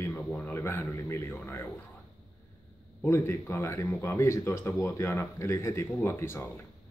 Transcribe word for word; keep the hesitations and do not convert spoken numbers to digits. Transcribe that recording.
Viime vuonna oli vähän yli miljoona euroa. Politiikkaan lähdin mukaan viisitoistavuotiaana, eli heti kun laki salli.